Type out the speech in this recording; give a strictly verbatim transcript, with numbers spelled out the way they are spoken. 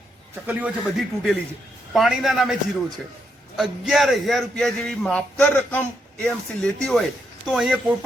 ચકલીઓ છે, બધી તૂટેલી છે. પાણીના નામે જીરો છે. અગિયાર હજાર રૂપિયા જેવી માપતર રકમ એએમસી લેતી હોય તો અહીંયા કોઈ.